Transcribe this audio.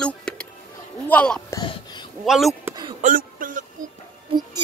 Loop, wallop, wallop, wallop, wallop.